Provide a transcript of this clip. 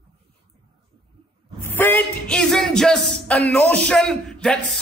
Faith isn't just a notion that